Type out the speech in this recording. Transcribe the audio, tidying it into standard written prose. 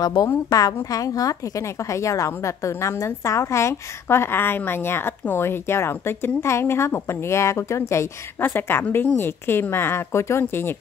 Là 3-4 tháng hết, thì cái này có thể dao động là từ 5 đến 6 tháng. Có ai mà nhà ít người thì dao động tới 9 tháng mới hết một bình ga cô chú anh chị. Nó sẽ cảm biến nhiệt khi mà cô chú anh chị nhiệt.